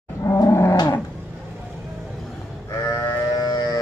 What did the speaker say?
(no speech)